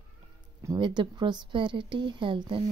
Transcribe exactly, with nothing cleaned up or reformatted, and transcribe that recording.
with the prosperity, health and